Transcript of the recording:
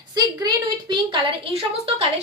Sea green with pink colour, এই সমস্ত collection.